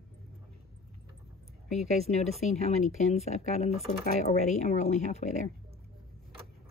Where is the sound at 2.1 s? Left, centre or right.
Left.